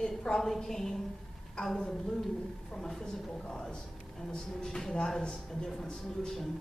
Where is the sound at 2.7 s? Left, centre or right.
Centre.